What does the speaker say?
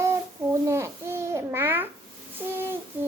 보내지 마시기.